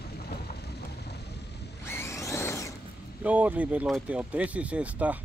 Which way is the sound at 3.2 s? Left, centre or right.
Centre.